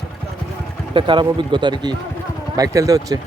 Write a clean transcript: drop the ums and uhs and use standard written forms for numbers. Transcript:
একটা খারাপ অভিজ্ঞতা আর কি, বাইক ঠেলতে হচ্ছে।